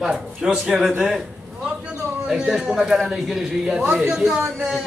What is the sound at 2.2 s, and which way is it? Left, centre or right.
Speech, centre.